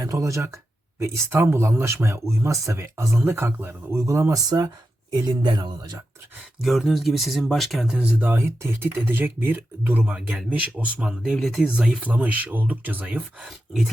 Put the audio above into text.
Olacak ve İstanbul Anlaşmaya uymazsa ve azınlık haklarını uygulamazsa elinden alınacaktır. Gördüğünüz gibi sizin başkentinizi dahi tehdit edecek bir duruma gelmiş. Osmanlı Devleti zayıflamış, oldukça zayıf.